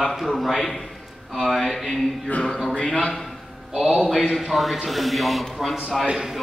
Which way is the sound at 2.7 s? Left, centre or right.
Left.